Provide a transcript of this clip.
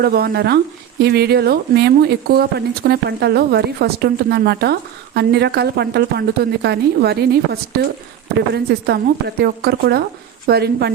కూడా బాగున్నారా? ఈ వీడియోలో మేము ఎక్కువగా పండించుకునే పంటల్లో వరి ఫస్ట్ ఉంటుందన్నమాట. అన్ని రకాల పంటలు పండుతుంది, కానీ వరిని ఫస్ట్ ప్రిఫరెన్స్ ఇస్తాము. ప్రతి ఒక్కరు కూడా వరిని.